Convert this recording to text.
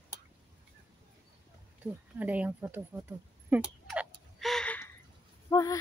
Tuh, ada yang foto-foto. Wah.